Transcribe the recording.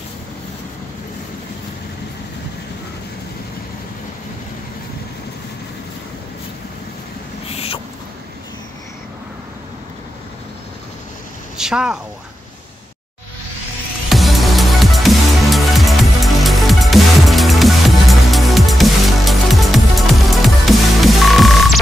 Ciao.